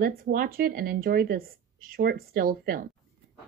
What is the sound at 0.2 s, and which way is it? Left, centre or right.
Speech, right.